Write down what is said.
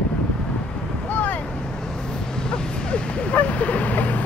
One.